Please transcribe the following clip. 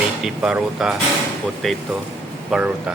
Methi parota, potato parota.